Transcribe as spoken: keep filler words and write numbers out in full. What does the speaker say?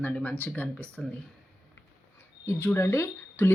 మంచిగా కనిపిస్తుంది. ఇది చూడండి, తులి.